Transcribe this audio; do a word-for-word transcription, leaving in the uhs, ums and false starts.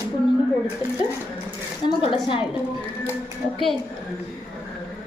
കുഞ്ഞിന് കൊടുത്തിട്ട് നമുക്കുള്ള ചായ ഇടാം. ഓക്കെ.